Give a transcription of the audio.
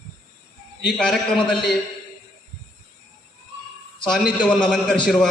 ಈ ಕಾರ್ಯಕ್ರಮದಲ್ಲಿ ಸಾನ್ನಿಧ್ಯವನ್ನು ಅಲಂಕರಿಸಿರುವ.